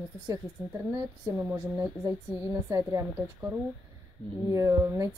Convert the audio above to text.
У всех есть интернет, все мы можем зайти и на сайт riama.ru, и найти.